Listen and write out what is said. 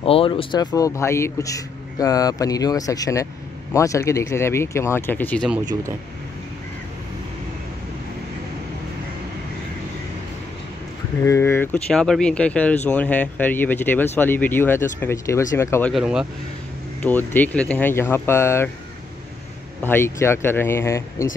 और उस तरफ वो भाई कुछ पनीरियों का सेक्शन है, वहाँ चल के देख लेते हैं अभी कि वहाँ क्या क्या चीज़ें मौजूद हैं। फिर कुछ यहाँ पर भी इनका खैर जोन है। खैर ये वेजिटेबल्स वाली वीडियो है तो इसमें वेजिटेबल्स ही मैं कवर करूँगा। तो देख लेते हैं यहाँ पर भाई क्या कर रहे हैं, इनसे।